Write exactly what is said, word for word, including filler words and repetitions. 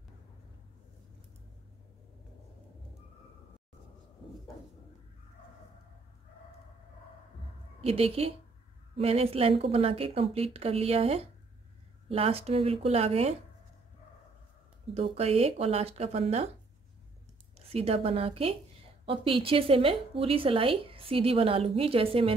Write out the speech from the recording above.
ये देखिए मैंने इस लाइन को बना के कंप्लीट कर लिया है। लास्ट में बिल्कुल आ गए हैं, दो का एक और लास्ट का फंदा सीधा बना के, और पीछे से मैं पूरी सिलाई सीधी बना लूँगी जैसे मैंने।